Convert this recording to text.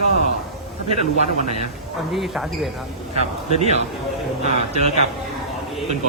ก็ถ้าเพชรอนุวัฒน์วันไหนอะ วันที่31ครับ ครับเดือนนี้เหรอเจอกับ ปืนกล